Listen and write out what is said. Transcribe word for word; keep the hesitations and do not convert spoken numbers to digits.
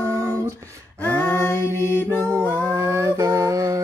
I need no other.